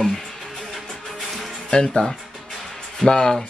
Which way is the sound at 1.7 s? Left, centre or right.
Centre.